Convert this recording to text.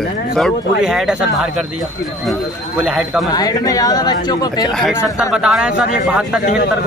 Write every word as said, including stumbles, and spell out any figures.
दौड़ पूरी हाइट है सर, बाहर कर दिया, बोले हाइट कम है। हाइट में ज्यादा बच्चों को एक सत्तर बता रहे हैं सर, एक बहत्तर तिहत्तर।